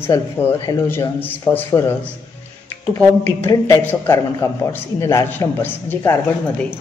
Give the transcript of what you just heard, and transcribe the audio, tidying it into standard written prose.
Sulphur, halogens, phosphorus to form different types of carbon compounds in a large numbers. म्हणजे कार्बनमध्ये.